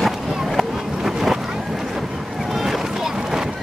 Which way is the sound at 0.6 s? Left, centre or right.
Centre.